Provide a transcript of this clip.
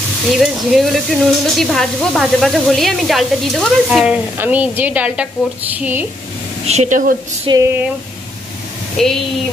এইবার ঝিঙেগুলো একটু নুন হলুদ দিয়ে ভাজবো, ভাজা ভাজা হলেই আমি ডালটা দিয়ে দেবো। আর আমি যে ডালটা করছি সেটা হচ্ছে এই।